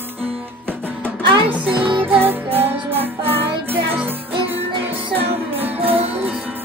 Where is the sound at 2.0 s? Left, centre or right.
Right.